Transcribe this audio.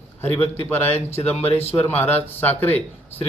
हरिभक्तीपरायण Chidambareshwar Maharaj Sakhare, Shri.